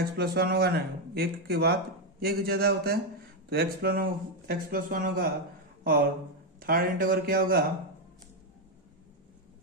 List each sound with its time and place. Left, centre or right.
0.2 s speech: right
6.6 s speech: right